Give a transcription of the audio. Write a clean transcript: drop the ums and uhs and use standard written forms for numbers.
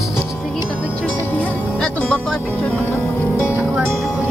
Sige, pa-picture sa diha. Eh, itong bato ay picture itong bato. Ako rin ako.